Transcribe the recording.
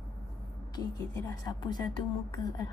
Okay, kita dah sapu satu muka.